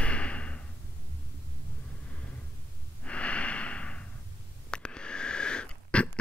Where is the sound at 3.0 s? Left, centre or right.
Centre.